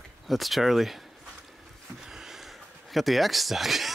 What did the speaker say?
That's Charlie. Got the axe stuck.